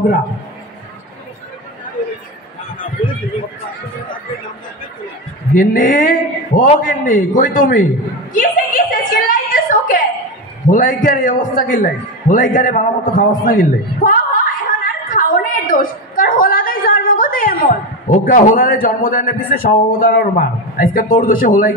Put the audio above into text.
ঝগড়া। গিন্নি, ও গিন্নি, কই তুমি? কিসে কিসে চিল্লাইতেছো কে? হোলাইকার এই অবস্থা কিল্লাই? হোলাইকারে ভালো মতো খাওয়াস না কিল্লাই? হ হ, এখন আর খাওনের দোষ, তোর হোলাদের জন্মগত এমন। ওকা হোলারে জন্ম দেওয়ার পিছে সব অবদান ওর মা। আজকে তোর দোষে হোলাই।